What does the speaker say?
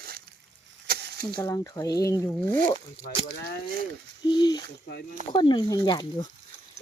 มันกำลังถอยเองอยู่ มันถอยบ่ได้ ถอยมัน คนหนึ่งยังหยันอยู่